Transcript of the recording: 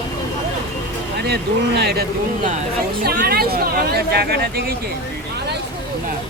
আরে দোলনা, এটা দোলনা, এটা অন্য কিছু নয়। বসার জায়গাটা দেখেছেন না?